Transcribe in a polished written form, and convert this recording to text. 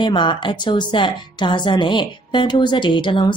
မှာ အချုပ်ဆက်ဓာဆက်နဲ့ပန်းထိုးဆက်တွေတလုံး